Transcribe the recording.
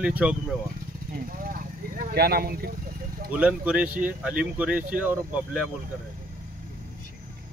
चौक में हुआ। क्या नाम उनके? बुलंद कुरैशी, अलीम कुरैशी और बबलिया बोलकर है।